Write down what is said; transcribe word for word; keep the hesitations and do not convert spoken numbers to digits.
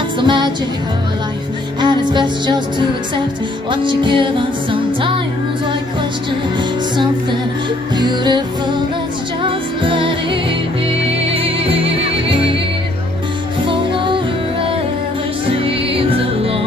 That's the magic of life, and it's best just to accept what you're given. Sometimes why question something beautiful? Let's just let it be. Forever seems a long.